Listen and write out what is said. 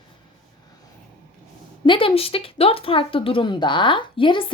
Ne demiştik? 4 farklı durumda yarı